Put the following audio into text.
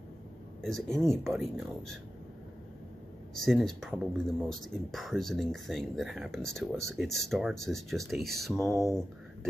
As anybody knows, sin is probably the most imprisoning thing that happens to us. It starts as just a small